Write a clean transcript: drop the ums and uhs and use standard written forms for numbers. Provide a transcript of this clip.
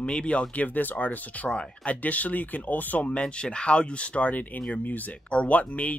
Maybe I'll give this artist a try. Additionally, you can also mention how you started in your music or what made